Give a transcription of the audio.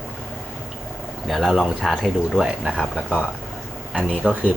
เดี๋ยวเราลองชาร์จให้ดูด้วยนะครับ แล้วก็ อันนี้ก็คือ